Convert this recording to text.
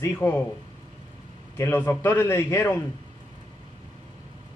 Dijo que los doctores le dijeron.